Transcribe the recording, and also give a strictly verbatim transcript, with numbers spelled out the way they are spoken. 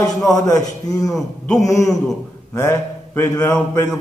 Nordestino do mundo, né? Pedro, Pedro.